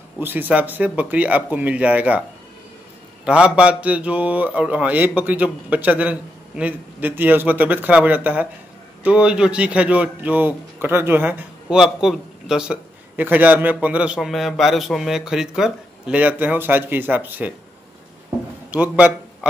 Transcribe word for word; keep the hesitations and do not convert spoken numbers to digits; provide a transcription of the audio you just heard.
उस हिसाब से बकरी आपको मिल जाएगा। रहा बात जो, और हाँ, ये बकरी जो बच्चा देने नहीं देती है उसका तबीयत ख़राब हो जाता है, तो जो चीख है, जो जो कटर जो है वो आपको दस एक हज़ार में, पंद्रह सौ में, बारह सौ में ख़रीद कर ले जाते हैं वो साइज के हिसाब से। तो एक बात।